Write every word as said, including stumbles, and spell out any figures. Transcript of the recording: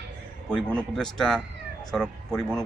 পরিবহন উপদেষ্টা, সড়ক পরিবহন।